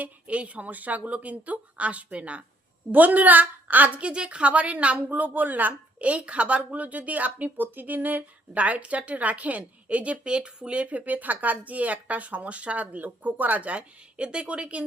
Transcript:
এই সমস্যাগুলো কিন্তু আসবে না। বন্ধুরা, আজকে যে খাবারের নামগুলো বললাম, এই খাবারগুলো যদি আপনি প্রতিদিনের ডায়েট চার্টে রাখেন, এই যে পেট ফুলে ফেপে থাকার যে একটা সমস্যা লক্ষ্য করা যায়, এতে করে কিন্তু।